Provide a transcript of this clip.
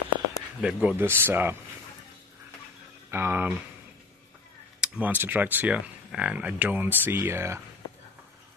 They've got this monster trucks here, and I don't see a